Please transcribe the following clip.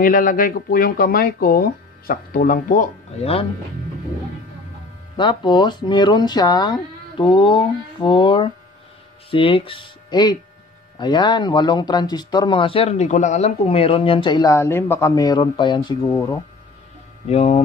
Ilalagay ko po yung kamay ko, sakto lang po. Ayan. Tapos, meron siyang 2, 4, 6, 8. Ayan, 8 transistor mga sir. Hindi ko lang alam kung meron yan sa ilalim. Baka meron pa yan siguro. Yung